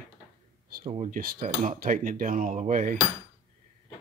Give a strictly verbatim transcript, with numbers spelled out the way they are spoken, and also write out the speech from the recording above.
So we'll just uh, not tighten it down all the way.